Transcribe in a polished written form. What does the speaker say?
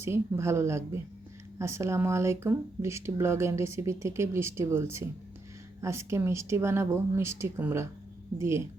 ভালো লাগবে। আসসালামু আলাইকুম, বৃষ্টি blog and recipe থেকে বৃষ্টি বলছি। আজকে মিষ্টি বানাবো মিষ্টি কুমড়া দিয়ে।